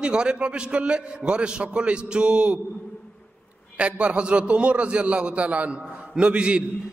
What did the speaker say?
ঘরে প্রবেশ করলে ঘরের সকলে চুপ। একবার হযরত ওমর রাদিয়াল্লাহু তাআলা নবীজির